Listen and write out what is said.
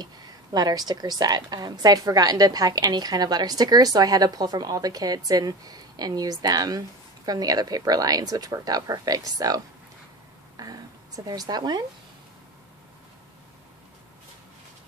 Letter sticker set, because I'd forgotten to pack any kind of letter stickers, so I had to pull from all the kits and use them from the other paper lines, which worked out perfect. So there's that one.